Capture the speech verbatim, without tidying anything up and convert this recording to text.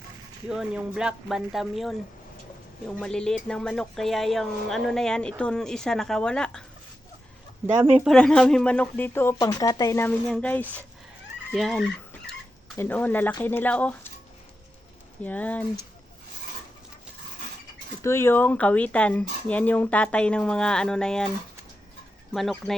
Yun, yung black bantam yun. Yung maliliit ng manok. Kaya yung ano na yan, itong isa nakawala. Dami pala namin manok dito. Oh, pangkatay namin yan, guys. Yan. Yan oh, lalaki nila oh. Yan. Ito yung kawitan. Yan yung tatay ng mga ano na yan. Manok na.